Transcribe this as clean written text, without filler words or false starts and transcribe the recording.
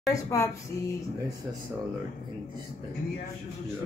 Where's Popsy? Bless us, O Lord, in this thy gift.